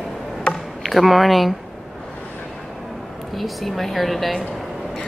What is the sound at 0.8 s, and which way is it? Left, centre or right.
Speech, centre.